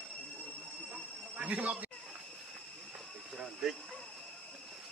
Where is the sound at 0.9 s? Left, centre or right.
Right.